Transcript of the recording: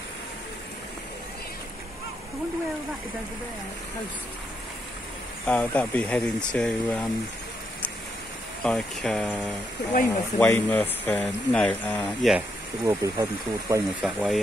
I wonder where all that is over there, coast. That'll be heading to Weymouth. Weymouth and no, yeah, it will be heading towards Weymouth that way.